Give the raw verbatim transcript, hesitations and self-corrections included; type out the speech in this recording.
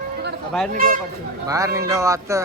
बाहेर निघलो. बाहेर निघलो आता.